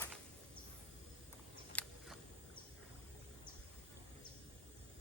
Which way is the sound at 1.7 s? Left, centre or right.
Centre.